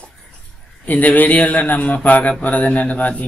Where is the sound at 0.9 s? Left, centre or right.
Left.